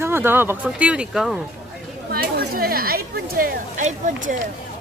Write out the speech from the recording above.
이상하다. 막상 띄우니까. 아이폰 줘요. 아이폰 줘요. 아이폰 줘요.